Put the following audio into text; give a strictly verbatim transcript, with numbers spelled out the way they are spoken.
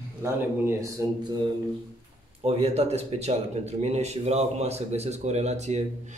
La nebunie. Sunt um, o vietate specială pentru mine și vreau acum să găsesc o relație.